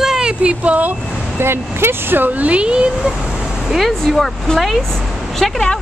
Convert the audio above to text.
People, then Picholine is your place. Check it out.